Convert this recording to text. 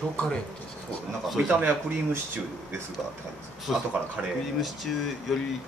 黒カレーってやつ。そう、なんか見た目はクリームシチューですがって感じです。後からカレー。クリームシチューより。